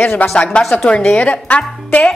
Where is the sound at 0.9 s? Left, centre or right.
Left.